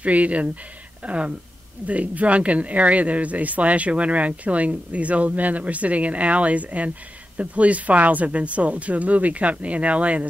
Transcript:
Street and the drunken area. There's a slasher who went around killing these old men that were sitting in alleys, and the police files have been sold to a movie company in L.A., and